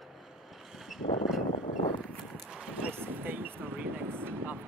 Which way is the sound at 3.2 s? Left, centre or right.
Right.